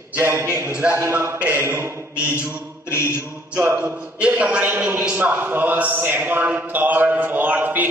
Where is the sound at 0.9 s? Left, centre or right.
Right.